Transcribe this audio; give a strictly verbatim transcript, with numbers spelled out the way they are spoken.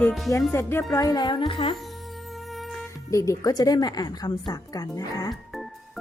ด็กๆเขียนเสร็จเรียบร้อยแล้วนะคะ เด็กๆก็จะได้มาอ่านคำศัพท์กันนะคะ